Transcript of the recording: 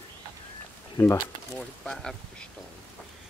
เห็นบ่ Mooi paard.